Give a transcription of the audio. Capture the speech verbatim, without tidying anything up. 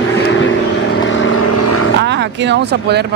Ah, aquí no vamos a poder.